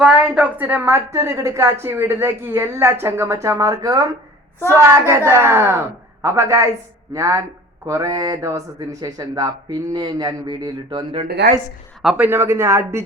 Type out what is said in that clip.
Fine ടോക്സിന്റെ മറ്റൊരു കിടുക്കാച്ചി വീട്ടിലേക്ക് എല്ലാ ചങ്കമച്ചമാർക്കും സ്വാഗതം. അപ്പൊ ഗൈസ്, ഞാൻ കൊറേ ദിവസത്തിന് ശേഷം എന്താ പിന്നെ ഞാൻ വീഡിയോയിൽ ഇട്ട് വന്നിട്ടുണ്ട് ഗൈസ്. അപ്പൊ നമുക്ക് ഞാൻ അടി.